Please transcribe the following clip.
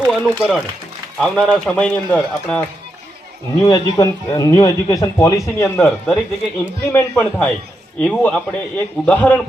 અનુકરણ આવનારા સમયની અંદર આપણા ન્યૂ એજ્યુકેશન પોલિસીની અંદર દરેક જગ્યાએ ઇમ્પ્લિમેન્ટ પણ થાય એવું આપણે એક ઉદાહરણ.